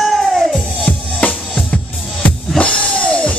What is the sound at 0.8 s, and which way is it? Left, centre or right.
Music, left.